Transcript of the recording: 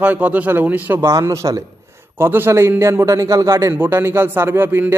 হয় কত সালে? 1952 সালে। কত সালে Indian botanical garden botanical survey of India?